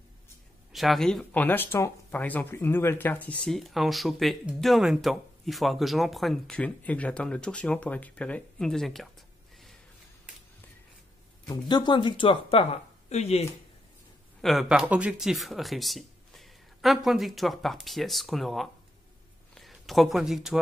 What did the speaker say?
J'arrive en achetant par exemple une nouvelle carte ici à en choper deux en même temps. Il faudra que je n'en prenne qu'une et que j'attende le tour suivant pour récupérer une deuxième carte. Donc 2 points de victoire par œillet, par objectif réussi. 1 point de victoire par pièce qu'on aura. 3 points de victoire.